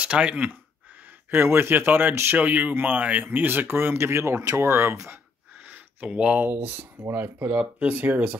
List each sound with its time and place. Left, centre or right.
0.0 s speech: right
1.4 s speech: right
3.3 s speech: right
6.0 s speech: centre
6.5 s speech: right
7.1 s speech: right
7.8 s speech: right